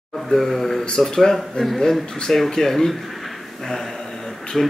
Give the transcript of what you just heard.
The software and then to say, okay, I need 20.